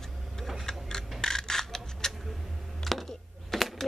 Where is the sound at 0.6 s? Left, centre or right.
Centre.